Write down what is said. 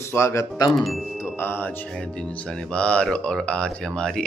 स्वागतम। तो आज है दिन शनिवार और आज है हमारी।